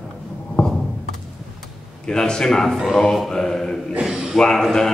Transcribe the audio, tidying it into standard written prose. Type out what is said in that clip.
Che dal semaforo guarda.